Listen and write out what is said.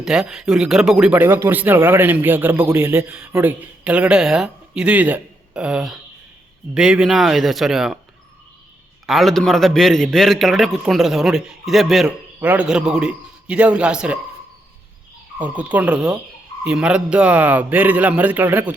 ಇವರಿಗೆ ಗರ್ಭಗುಡಿ ಬೇಡ. ಇವಾಗ ತೋರಿಸಿದ್ನಲ್ಲ ಒಳಗಡೆ ನಿಮಗೆ ಗರ್ಭಗುಡಿಯಲ್ಲಿ ನೋಡಿ, ಕೆಳಗಡೆ ಇದು ಇದೆ, ಬೇವಿನ ಇದೆ, ಸಾರಿ, ಆಲದ ಮರದ ಬೇರಿದೆ. ಬೇರು ಕೆಳಗಡೆ ಕೂತ್ಕೊಂಡಿರೋದು ಅವ್ರು ನೋಡಿ. ಇದೇ ಬೇರು ಒಳಗಡೆ ಗರ್ಭಗುಡಿ ಇದೇ ಅವ್ರಿಗೆ ಆಸರೆ. ಅವ್ರು ಕೂತ್ಕೊಂಡಿರೋದು ಈ ಮರದ ಬೇರಿದೆಯಲ್ಲ, ಮರದ ಕೆಳಗಡೆ.